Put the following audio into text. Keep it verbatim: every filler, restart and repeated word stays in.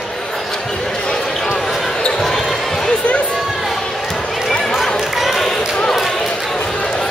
What is this?